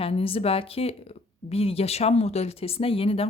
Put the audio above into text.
Kendinizi belki bir yaşam modalitesine yeniden